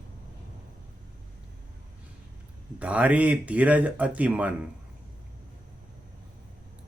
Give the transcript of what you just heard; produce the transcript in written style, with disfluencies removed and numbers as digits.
ધારી ધીરજ અતિ મન.